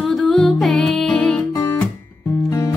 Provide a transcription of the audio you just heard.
Tudo bem.